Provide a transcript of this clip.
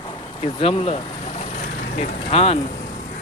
ते जमलं, ते घाण.